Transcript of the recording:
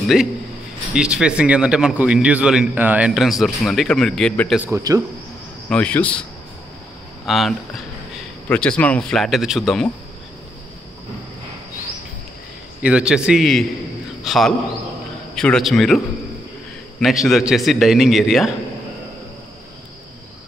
ఉంది. East facing ఏంటంటే మనకు ఇండివిజువల్ ఎంట్రన్స్ దొరుకుతుందండి. ఇక్కడ మీరు గేట్ పెట్టేసుకోవచ్చు, no issues. And ఇప్పుడు వచ్చేసి మనం ఫ్లాట్ అయితే చూద్దాము. ఇది వచ్చేసి హాల్ చూడొచ్చు మీరు. నెక్స్ట్ ఇది వచ్చేసి డైనింగ్ ఏరియా.